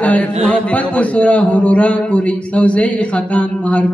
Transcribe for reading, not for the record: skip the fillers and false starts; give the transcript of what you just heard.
محبتو سورا ہورو رانگ کوری ساؤزے ای خطان مہر۔